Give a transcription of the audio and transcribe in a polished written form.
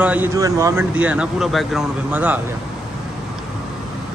ये जो एनवायरनमेंट दिया है ना पूरा बैकग्राउंड पे, मज़ा आ गया।